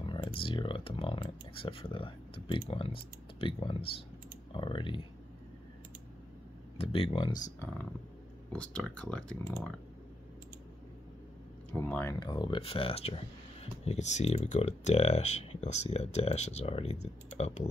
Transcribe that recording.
Are at 0 at the moment, except for the big ones. The big ones already. The big ones will start collecting more. Will mine a little bit faster. You can see if we go to Dash, you'll see that Dash is already up a